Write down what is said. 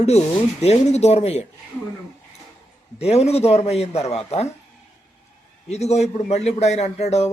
దేవునికి దూరం అయ్యాడు. దేవునికి దూరం అయిన తర్వాత ఇదిగో ఇప్పుడు మళ్ళీ ఇప్పుడు ఆయన అంటాడు.